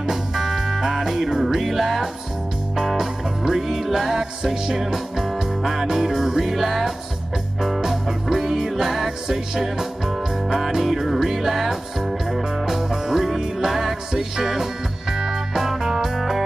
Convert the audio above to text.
I need a relapse of relaxation. I need a relapse of relaxation. I need a relapse of relaxation.